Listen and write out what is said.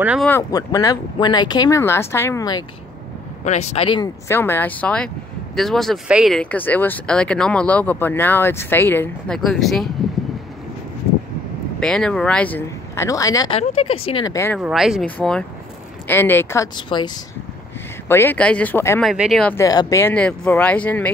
When I came in last time, like when I didn't film it, I saw it. This wasn't faded because it was like a normal logo, but now it's faded. Like, look, see? Abandoned Verizon. I don't think I've seen an abandoned Verizon before. And a cuts place. But yeah, guys, this will end my video of the abandoned Verizon. Make